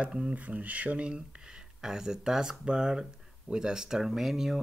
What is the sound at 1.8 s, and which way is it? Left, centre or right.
Speech, centre.